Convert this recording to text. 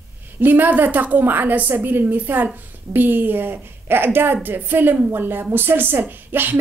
لماذا تقوم على سبيل المثال بإعداد فيلم ولا مسلسل يحمل